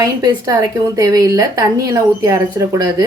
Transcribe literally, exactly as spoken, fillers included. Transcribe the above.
Fine பேஸ்ட்டாக அரைக்கவும் தேவையில்லை, தண்ணியெல்லாம் ஊற்றி அரைச்சிடக்கூடாது.